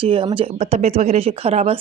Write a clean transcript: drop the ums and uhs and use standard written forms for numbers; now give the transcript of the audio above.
म्हणजे तब्येत वगैरे अशी खराब.